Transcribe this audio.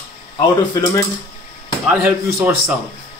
Out of filament? I'll help you source some.